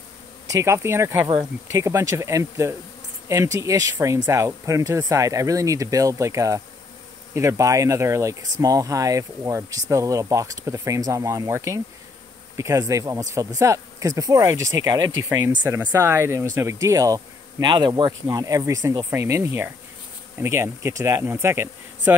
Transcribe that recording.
Take off the inner cover, take a bunch of empty-ish frames out, put them to the side. I really need to build like a, either buy another like small hive or just build a little box to put the frames on while I'm working, because they've almost filled this up. Because before I would just take out empty frames, set them aside, and it was no big deal. Now they're working on every single frame in here. And again, get to that in 1 second. So